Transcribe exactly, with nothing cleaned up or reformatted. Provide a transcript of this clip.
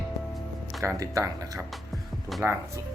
การติดตั้งนะครับ ตัวล่างสุด